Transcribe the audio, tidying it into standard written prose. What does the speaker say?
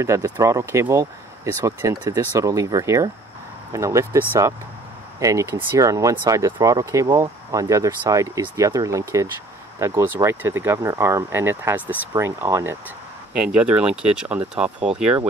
That the throttle cable is hooked into this little lever here. I'm going to lift this up, and you can see here on one side the throttle cable, on the other side is the other linkage that goes right to the governor arm, and it has the spring on it. And the other linkage on the top hole here,